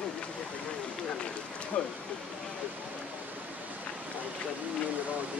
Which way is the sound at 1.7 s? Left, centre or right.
Left.